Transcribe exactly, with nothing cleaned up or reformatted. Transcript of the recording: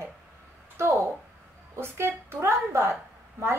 तो उसके तुरंत बाद।